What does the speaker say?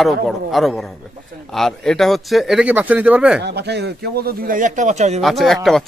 আরো বড়, আরো বড় হবে। আর এটা হচ্ছে, এটা কি বাচ্চা নিতে পারবে? হ্যাঁ, বাচ্চা কেবল তো দুই একটা বাচ্চা হয়ে যাবে। আচ্ছা, একটা বাচ্চা।